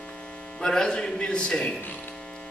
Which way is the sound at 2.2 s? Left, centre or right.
Left.